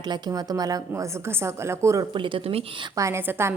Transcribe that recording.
किंवा तुम्हाला असं घसाला कोरड पडली तर तुम्ही पाण्याचा तांब्या.